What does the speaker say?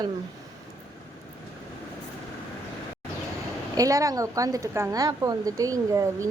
எல்லாரும் அங்கே உட்காந்துட்டு இருக்காங்க. அப்போ வந்துட்டு இங்கே.